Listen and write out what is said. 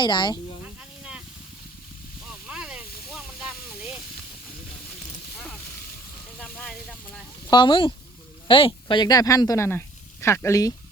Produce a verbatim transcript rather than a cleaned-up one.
ได้ อันนี้นะ ออกมาเลยห่วงมันดำมาเลย อ้าว จะดำลายหรือดำอะไร พอมึง เฮ้ยขอยอยากได้พันตัวนั้นน่ะคักอหลี